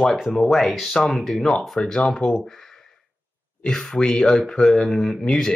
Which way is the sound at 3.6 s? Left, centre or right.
Centre.